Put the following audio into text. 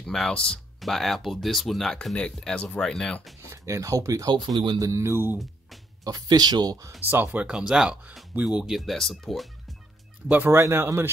Mouse by Apple, this will not connect as of right now. And hopefully when the new official software comes out, we will get that support. But for right now, I'm going to